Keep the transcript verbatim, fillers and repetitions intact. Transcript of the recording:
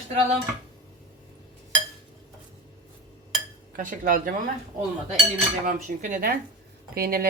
Karıştıralım. Kaşıkla alacağım ama olmadı. Elimle devam çünkü neden? Peynirli.